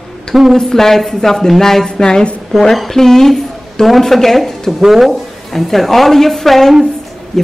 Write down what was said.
Two slices of the nice, nice pork. Please don't forget to go and tell all of your friends, your